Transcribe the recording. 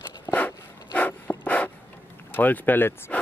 Holzpellets.